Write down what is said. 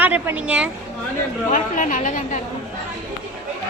Order பண்ணீங்க? ஹோட்டலில் நல்லா தான்டா இருக்கும்.